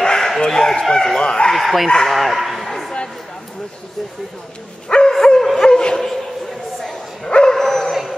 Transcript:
Well, yeah, it explains a lot. It explains a lot.